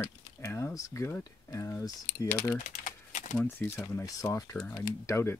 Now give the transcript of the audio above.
As good as the other ones. These have a nice softer. I doubt it.